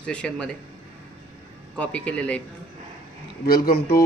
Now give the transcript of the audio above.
डिस्क्रिप्शनमध्ये कॉपी केलेलं आहे. Welcome to.